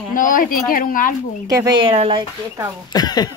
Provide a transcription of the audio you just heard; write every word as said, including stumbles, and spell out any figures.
No, se tiene que hacer un álbum. Qué fea era la de cabo.